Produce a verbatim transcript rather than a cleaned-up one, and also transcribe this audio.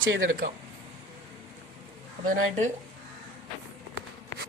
ചെയ്തെടുക്കാം. അപ്പോൾ അതിനായിട്ട്.